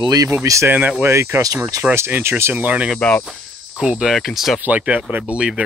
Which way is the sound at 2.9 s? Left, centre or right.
Centre.